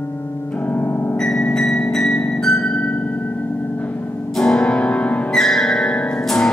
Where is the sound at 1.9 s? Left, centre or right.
Centre.